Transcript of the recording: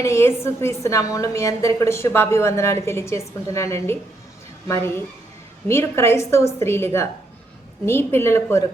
యేసుక్రీస్తు నామంలో మీ అందరికీ కూడా శుభాభివందనాలు తెలియచేసుకుంటున్నానండి. మరి మీరు క్రైస్తవ స్త్రీలుగా నీ పిల్లల కొరకు.